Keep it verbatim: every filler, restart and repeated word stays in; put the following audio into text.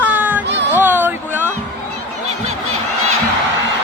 어이, 뭐야?